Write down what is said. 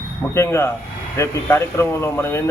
ముఖ్యంగా రేపు ఈ కార్యక్రమంలో మనం.